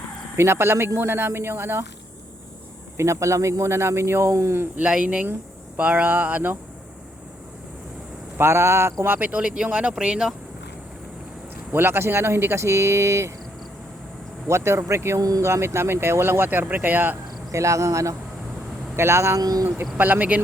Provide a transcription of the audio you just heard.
Pinapalamig muna namin yung ano. Pinapalamig muna namin yung lining para ano, para kumapit ulit yung ano, preno. Wala kasing ano, hindi kasi water brake yung gamit namin, kaya walang water brake, kaya kailangan ano, kailangan ipalamigin.